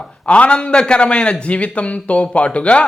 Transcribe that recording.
ఆనందకరమైన జీవితంతో పాటుగా.